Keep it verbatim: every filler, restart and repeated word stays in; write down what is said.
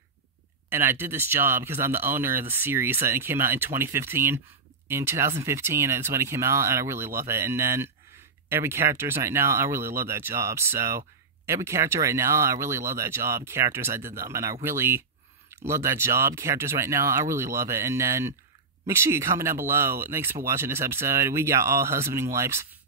And I did this job because I'm the owner of the series that it came out in twenty fifteen. In two thousand fifteen, it's when it came out, and I really love it. And then every characters right now, I really love that job. So every character right now, I really love that job. Characters, I did them, and I really love that job. Characters right now, I really love it. And then make sure you comment down below. Thanks for watching this episode. We got all husband and wives.